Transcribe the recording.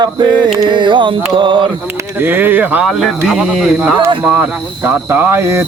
পেয়ে অন্তর, এই হাল দিন আমার কাটায়।